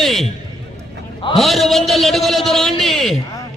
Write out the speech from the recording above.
600 అడుగుల దూరాన్ని.